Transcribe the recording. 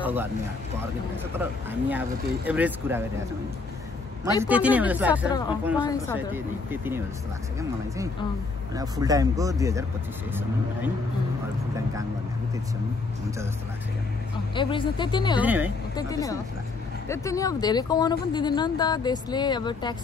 गर्नेहरूको अर्कै कुरा छ, तर हामी अब त्यो एभरेज कुरा गरिरहेको छौँ। मलाई चाहिँ त्यति नै हो जस्तो लाग्छ। 1500, 1500, त्यति नै हो जस्तो लाग्छ क्या मलाई चाहिँ। अनि अब फुल टाइमको 2000-2500सम्म होइन, अरू फुल टाइम काम गर्नेहरूको त्यतिसम्म हुन्छ जस्तो लाग्छ क्या मलाई। एभरेजमा त्यति नै हो। त्यति नै है? त्यति नै हो, त्यति नै। अब धेरै कमाउनु पनि दिँदैन नि त देशले, अब ट्याक्स।